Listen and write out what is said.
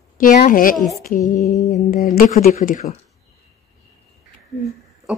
क्या है इसके अंदर? देखो देखो देखो।